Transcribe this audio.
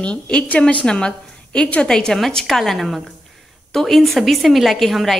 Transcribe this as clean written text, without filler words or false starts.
1 चम्मच नमक, 1/4 चम्मच काला नमक। तो इन सभी से मिला के हम राई।